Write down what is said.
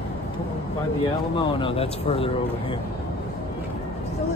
By the Alamo? No, that's further over here.